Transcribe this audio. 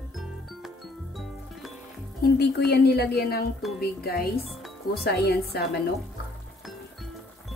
Hindi ko yan nilagyan ng tubig guys. Kusa yan sa manok.